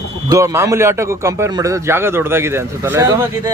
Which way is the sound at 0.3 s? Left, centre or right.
Centre.